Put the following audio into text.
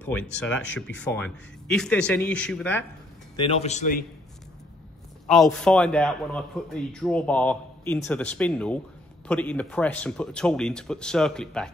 Point, so that should be fine. If there's any issue with that, then obviously I'll find out when I put the drawbar into the spindle, put it in the press and put the tool in to put the circlip back.